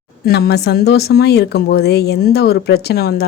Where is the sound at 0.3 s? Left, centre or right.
Left.